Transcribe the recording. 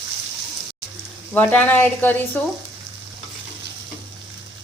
વટાણા એડ કરીશું.